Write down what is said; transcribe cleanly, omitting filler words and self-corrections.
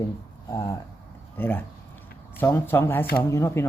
เป็น ไหนล่ะ สองหลายสองอยู่เนาะพี่น้อง